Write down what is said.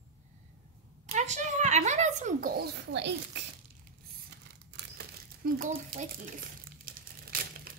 Actually, I might add some gold flake. Some gold flakies.